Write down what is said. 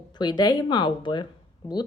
По ідеї, мав би бути.